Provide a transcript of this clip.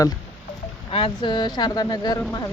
आज शारदानगर.